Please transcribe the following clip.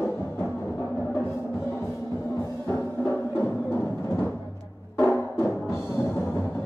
(no speech)